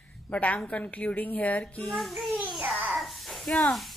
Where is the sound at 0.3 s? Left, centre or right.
Left.